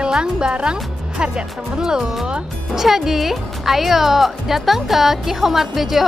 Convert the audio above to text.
Lelang barang harga temen lo. Jadi, ayo datang ke Kihomart BJ.